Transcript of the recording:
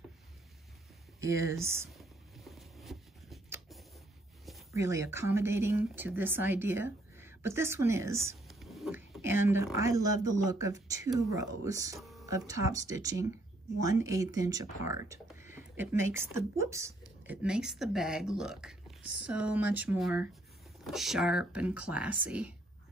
is really accommodating to this idea, but this one is. And I love the look of two rows of top stitching 1/8 inch apart. It makes the, whoops, it makes the bag look so much more sharp and classy.